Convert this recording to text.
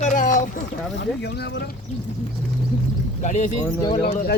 गाडी अशी.